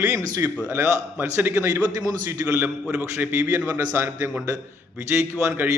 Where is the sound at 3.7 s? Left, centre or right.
Right.